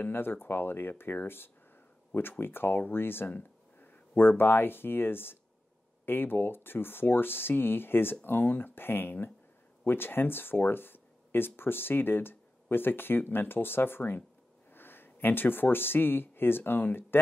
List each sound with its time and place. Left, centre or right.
0.0 s speech: left